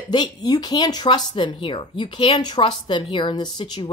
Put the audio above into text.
You can trust them here. You can trust them here in this situation.